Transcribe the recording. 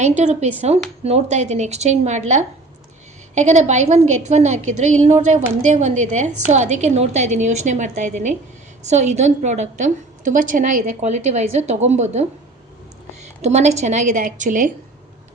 90 rupees. ನೋಡ್ತಾ ಇದ್ದೀನಿ exchange ಮಾಡಲಾ, ಯಾಕಂದರೆ by one get one ಹಾಕಿದ್ರು. ಇಲ್ಲಿ ನೋಡಿದ್ರೆ ಒಂದೇ ಒಂದಿದೆ. ಸೊ ಅದಕ್ಕೆ ನೋಡ್ತಾ ಇದ್ದೀನಿ, ಯೋಚನೆ ಮಾಡ್ತಾ ಇದ್ದೀನಿ. ಸೊ ಇದೊಂದು ಪ್ರಾಡಕ್ಟು ತುಂಬ ಚೆನ್ನಾಗಿದೆ, ಕ್ವಾಲಿಟಿ ವೈಸು ತೊಗೊಬೋದು, ತುಂಬಾ ಚೆನ್ನಾಗಿದೆ ಆ್ಯಕ್ಚುಲಿ.